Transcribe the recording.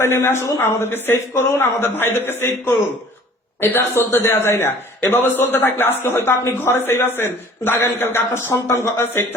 নেমে আসুন, আমাদেরকে সেভ করুন, আমাদের ভাইদেরকে সেভ করুন। এটা চলতে দেওয়া যায় না। এভাবে চলতে থাকলে আজকে হয়তো আপনি ঘরে সেভ আছেন, কিন্তু আগামীকালকে আপনার সন্তান সেভ।